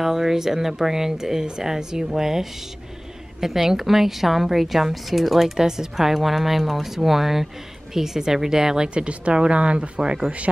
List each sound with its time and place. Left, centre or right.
0.0 s a woman's voice: centre
5.6 s a woman's voice: centre